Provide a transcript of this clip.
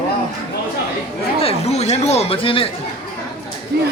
လူရင်တော့မထင်နဲ့။